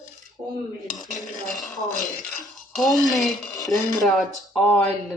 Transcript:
Homemade Bhringraj oil. Homemade Bhringraj oil.